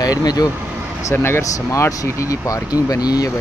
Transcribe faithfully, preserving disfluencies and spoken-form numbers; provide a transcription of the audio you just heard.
Side में जो Srinagar smart city की पार्किंग बनी हुई है।